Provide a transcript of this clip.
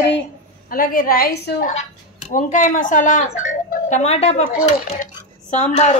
అలాగే రైసు, వంకాయ మసాలా, టమాటా పప్పు, సాంబారు.